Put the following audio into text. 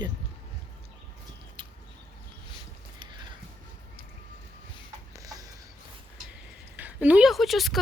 Ну, я хочу сказати.